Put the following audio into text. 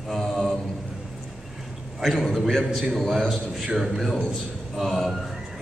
I don't know that we haven't seen the last of Sheriff Mills.